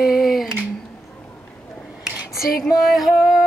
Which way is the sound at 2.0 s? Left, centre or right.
Centre.